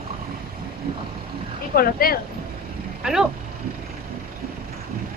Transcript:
Y con los dedos. ¡Aló!